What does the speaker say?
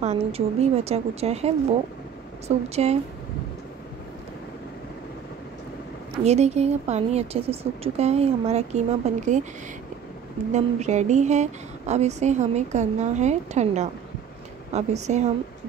पानी जो भी बचा कुचा है वो सूख जाए। ये देखिएगा पानी अच्छे से सूख चुका है, हमारा कीमा बनके एकदम रेडी है। अब इसे हमें करना है ठंडा। अब इसे हम